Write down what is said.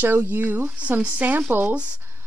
Show you some samples.